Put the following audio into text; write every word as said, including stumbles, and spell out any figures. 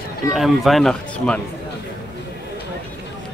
In einem Weihnachtsmann.